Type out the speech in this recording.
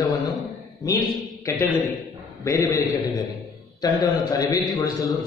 ತಂಡವನ್ನು, means category, ಬೇರೆ ಬೇರೆ ಕೆಟಗರಿ ತಂಡವನ್ನು ತರಬೇತಿಗೊಳಿಸಲು.